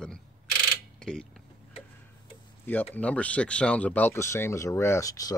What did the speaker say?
8. Yep, number 6 sounds about the same as the rest, so.